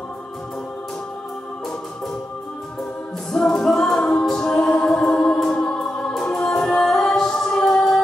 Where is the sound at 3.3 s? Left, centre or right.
Centre.